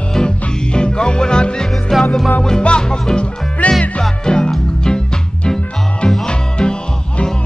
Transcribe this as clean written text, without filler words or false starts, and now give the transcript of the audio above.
Come when I take this down, the man was back on the track. Play it back, Jack.